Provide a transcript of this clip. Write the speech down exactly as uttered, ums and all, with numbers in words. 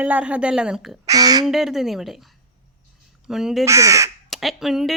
അർഹതയല്ല നിനക്ക്. മുണ്ടരുത് നീ ഇവിടെ, മുണ്ടരുത് ഇവിടെ, ഏ മുണ്ട.